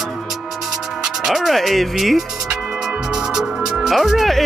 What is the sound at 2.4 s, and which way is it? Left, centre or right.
Music, centre.